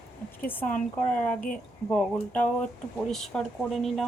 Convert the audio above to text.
আজকে স্নান করার আগে বগলটাও একটু পরিষ্কার করে নিলাম।